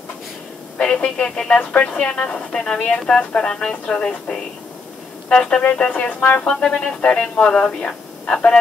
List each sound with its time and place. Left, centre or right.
0.7 s speech: left
1.6 s speech: left
1.9 s speech: centre
5.6 s speech: left
6.1 s speech: left
6.7 s speech: left